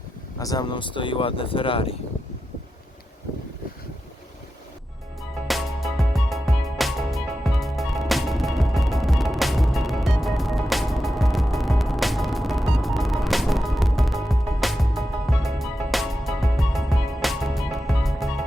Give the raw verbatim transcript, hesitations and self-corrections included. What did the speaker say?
A za mną stoi ładne Ferrari.